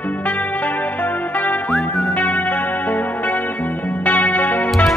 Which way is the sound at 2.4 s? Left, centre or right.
Left.